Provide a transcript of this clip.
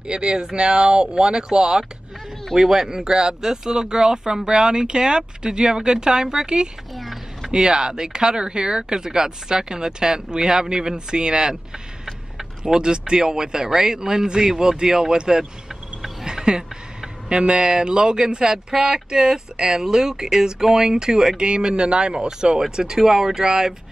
It is now 1 o'clock. We went and grabbed this little girl from Brownie Camp. Did you have a good time, Brookie? Yeah. Yeah, they cut her hair because it got stuck in the tent. We haven't even seen it. We'll just deal with it, right? Lindsay will deal with it. And then Logan's had practice, and Luke is going to a game in Nanaimo. So it's a 2-hour drive.